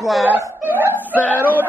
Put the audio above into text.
Class. Federal.